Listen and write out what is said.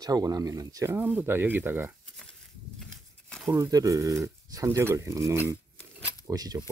채우고 나면은 전부 다 여기다가 풀들을 산적을 해 놓는 곳이죠.